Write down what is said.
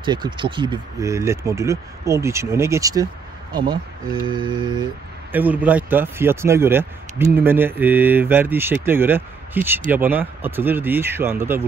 T40 çok iyi bir LED modülü olduğu için öne geçti. Ama Everbright da fiyatına göre 1000 lümeni verdiği şekle göre hiç yabana atılır değil. Şu anda da.